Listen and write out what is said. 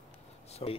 So.